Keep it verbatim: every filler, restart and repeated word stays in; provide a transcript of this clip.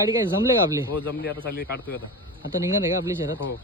गाडी काय जमले का आपली? हो, जमली. आता चालली, काढतोय आता. आता निघणार आहे का आपली शहरात? हो.